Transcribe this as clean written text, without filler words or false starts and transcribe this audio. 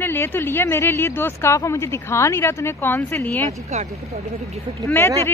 ले तो लिया मेरे लिए दो स्कार्फ और मुझे दिखा नहीं रहा तूने कौन से लिए। मैं तेरे।